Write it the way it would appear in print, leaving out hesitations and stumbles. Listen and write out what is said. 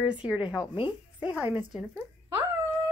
Is here to help me. Say hi, Miss Jennifer. Hi.